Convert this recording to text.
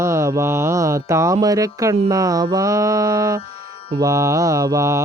വാ താമരക്കണ്ണാ വാ വാ വാ.